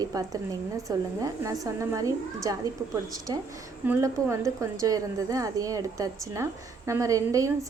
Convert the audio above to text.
பார்த்துருந்தீங்கன்னா சொல்லுங்கள். நான் சொன்ன மாதிரி ஜாதிப்பூ பொறிச்சிட்டேன். முல்லைப்பூ வந்து கொஞ்சம் இருந்தது, அதையும் எடுத்தாச்சுன்னா நம்ம ரெண்டையும்.